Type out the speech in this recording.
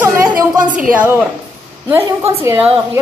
No es de un conciliador, no es de un conciliador. Yo